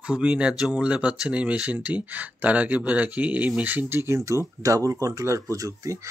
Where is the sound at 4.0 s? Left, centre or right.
Right.